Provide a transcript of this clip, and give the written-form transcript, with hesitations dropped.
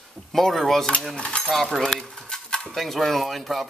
Motor wasn't in properly. Things weren't aligned properly.